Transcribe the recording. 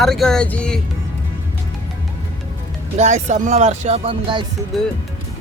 മാറിക്കോ ചേച്ചി. ഗായ്സ്, നമ്മളെ വർക്ക്ഷോപ്പാണ് ഗായ്സ് ഇത്.